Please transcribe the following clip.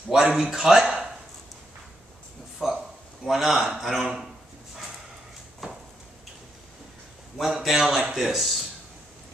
Why did we cut? Fuck. Why not? I don't... Went down like this.